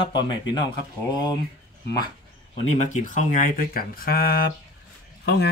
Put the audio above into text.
ป้อแม่ปี้น้องครับผม มา วันนี้มากิ๋นข้าวงายตวยกั๋นครับ ข้าวงา